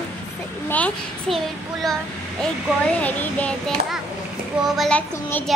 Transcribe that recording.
मैं swimming pool और एक गोल हेरी देते ना, वो वाला किने।